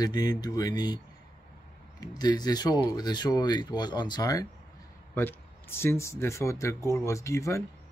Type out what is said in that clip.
They didn't do any. They saw it was onside, but since they thought the goal was given,